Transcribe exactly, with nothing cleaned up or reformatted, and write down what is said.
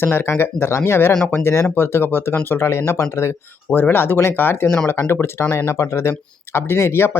இருக்காங்க. இந்த ரம்யா வேற என்ன கொஞ்ச நேரம் பொறுத்துக்க பொறுத்துக்கன்னு சொல்கிறாள், என்ன பண்ணுறது? ஒருவேளை அதுக்குள்ளேயும் கார்த்தி வந்து நம்மளை கண்டுபிடிச்சிட்டானா என்ன பண்ணுறது அப்படின்னு ரியா.